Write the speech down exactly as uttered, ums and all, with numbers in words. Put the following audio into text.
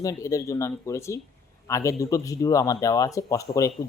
এদের জন্য আমি করেছি। আগে দুটো ভিডিও আমার দেওয়া আছে, কষ্ট করে একটু।